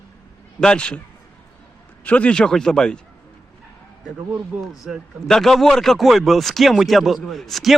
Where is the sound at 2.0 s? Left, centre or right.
Centre.